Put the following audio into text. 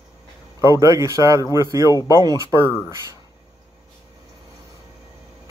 Old Dougie sided with the old bone spurs.